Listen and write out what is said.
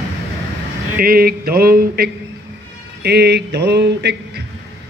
1 2 1, 1 2 1।